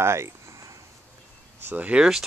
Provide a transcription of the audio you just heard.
Alright. So here's